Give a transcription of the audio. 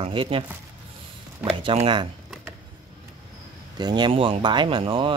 Hết nhá, 700 ngàn. Thì anh em mua hàng bãi mà nó.